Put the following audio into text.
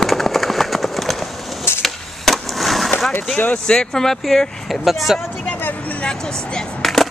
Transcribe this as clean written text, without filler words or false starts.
It's so sick from up here, but yeah, I don't think I've ever been that close to death.